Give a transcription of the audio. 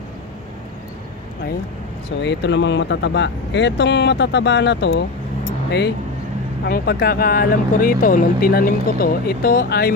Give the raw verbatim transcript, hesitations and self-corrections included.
Okay. So ito namang matataba. Itong matataba na to, okay, ang pagkakaalam ko rito nung tinanim ko to, ito ay